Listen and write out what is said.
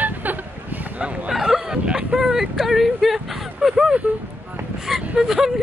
No mames. Curry.